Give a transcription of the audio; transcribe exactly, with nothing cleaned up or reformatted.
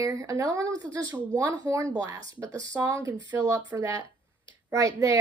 Another one with just one horn blast, but the song can fill up for that right there.